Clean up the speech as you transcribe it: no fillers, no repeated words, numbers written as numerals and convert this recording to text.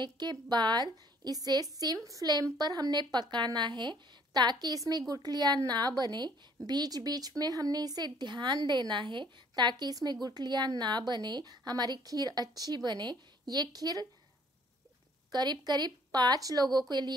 के बाद इसे सिम फ्लेम पर हमने पकाना है ताकि इसमें गुठलियाँ ना बने। बीच बीच में हमने इसे ध्यान देना है ताकि इसमें गुठलियाँ ना बने, हमारी खीर अच्छी बने। ये खीर करीब करीब 5 लोगों के लिए।